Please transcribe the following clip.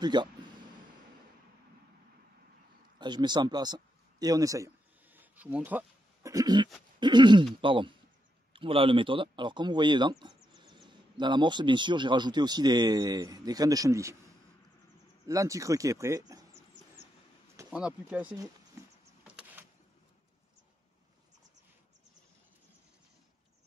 Plus qu'à. Je mets ça en place et on essaye. Je vous montre. Pardon. Voilà la méthode. Alors comme vous voyez dans l'amorce, bien sûr, j'ai rajouté aussi des graines de chènevis. L'anti-croquet est prêt. On n'a plus qu'à essayer.